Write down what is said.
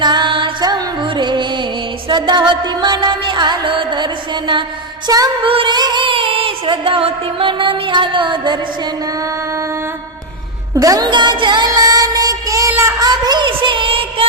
शंभुरे, श्रद्धा होती मना मी आलो दर्शना. शंभुरे, श्रद्धा होती मना मी आलो दर्शना. गंगा जलाने केला अभिषेक.